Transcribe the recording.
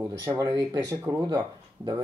Se volevi il pesce crudo dovevi.